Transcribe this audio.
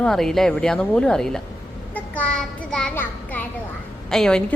അറിയില്ല, എവിടെയാന്ന് പോലും അറിയില്ല. അയ്യോ, എനിക്ക്.